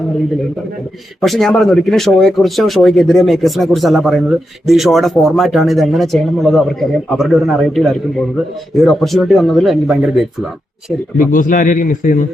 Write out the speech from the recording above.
രീതിയിലായിരിക്കും. പക്ഷെ ഞാൻ പറയുന്നത് ഒരിക്കലും ഷോയെ കുറിച്ചോ ഷോയ്ക്കെതിരെ മേക്കേഴ്സിനെ കുറിച്ചല്ല പറയുന്നത്. ഇത് ഈ ഷോയുടെ ഫോർമാറ്റാണ്, ഇത് എങ്ങനെ ചെയ്യണം എന്നുള്ളത് അവർക്കറിയാം. അവരുടെ ഒരു നറേറ്റീവിലായിരിക്കും പോകുന്നത്. ഈ ഒരു ഓപ്പർച്യൂണിറ്റി വന്നതിൽ എനിക്ക് ഭയങ്കര ഗ്രേറ്റ്ഫുൾ ആണ്. ശരി. ബിഗ് ബോസിൽ ആരെയായിരിക്കും മിസ് ചെയ്യുന്നത്?